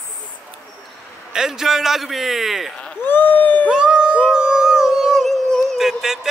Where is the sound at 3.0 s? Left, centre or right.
Left.